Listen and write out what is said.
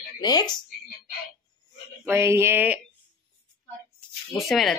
Next. वही ये गुस्से में रहता।